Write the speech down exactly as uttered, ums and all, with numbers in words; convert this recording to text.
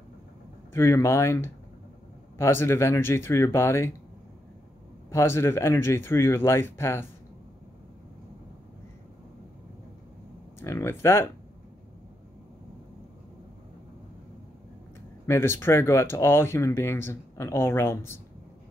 through your mind, positive energy through your body, positive energy through your life path. And with that, may this prayer go out to all human beings on all realms.